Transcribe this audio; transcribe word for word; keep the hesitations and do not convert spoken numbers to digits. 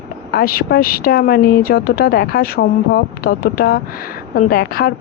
আশপাশটা মানে যতটা দেখা সম্ভব ততটা দেখার।